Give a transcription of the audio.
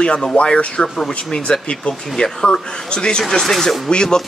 On the wire stripper, which means that people can get hurt. So these are just things that we look